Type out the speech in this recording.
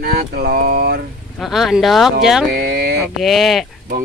Nah, telur. Heeh, endog jeung toge. Oge.